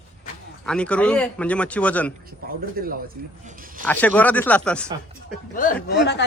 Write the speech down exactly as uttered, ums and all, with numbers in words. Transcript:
आणि करू म्हणजे मच्छी वजन. पावडर तरी लावायची. असे गोरा दिसला असतास. बस, गोरा.